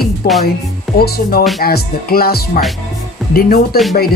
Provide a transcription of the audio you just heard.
Point, also known as the class mark, denoted by the